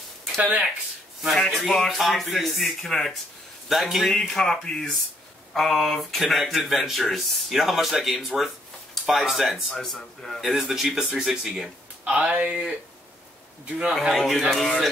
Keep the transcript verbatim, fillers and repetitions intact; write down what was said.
Kinect. Xbox three sixty Kinect. Three That game copies of Kinect Adventures. You know how much that game's worth? Five cents. Five cents, yeah. It is the cheapest three sixty game. I do not have Oh, a Kinect.